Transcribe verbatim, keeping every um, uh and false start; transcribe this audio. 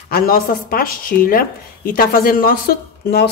As nossas pastilhas e tá fazendo nosso, nosso.